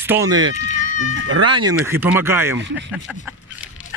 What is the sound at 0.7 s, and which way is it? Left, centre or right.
Speech, right.